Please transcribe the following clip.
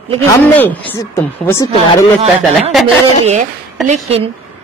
लेकिन हम नहीं, सिर्फ तुम, वो सिर्फ तुम्हारे लिए स्पेशल है। मेरे लिए। लेकिन।